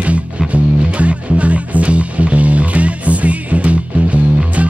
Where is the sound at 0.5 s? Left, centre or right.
Right.